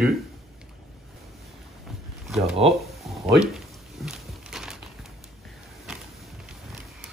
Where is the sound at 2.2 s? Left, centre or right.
Centre.